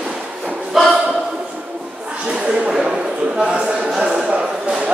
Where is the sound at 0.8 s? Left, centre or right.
Centre.